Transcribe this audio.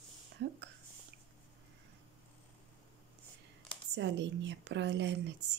Так. Ця лінія паралельна.